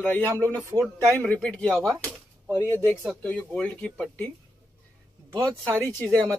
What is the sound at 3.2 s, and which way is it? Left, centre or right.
Speech, centre.